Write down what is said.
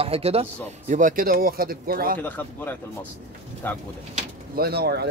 صح كده؟ بالظبط. يبقى كده هو خد الجرعة. هو كده خد جرعة المصل بتاع الجدري. الله ينور عليك.